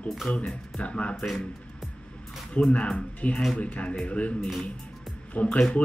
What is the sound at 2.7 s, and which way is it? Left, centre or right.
Speech, left.